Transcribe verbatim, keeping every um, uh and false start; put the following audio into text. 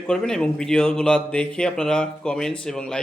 করবেন এবং ভিডিওগুলো দেখে আপনারা কমেন্টস এবং লাইক।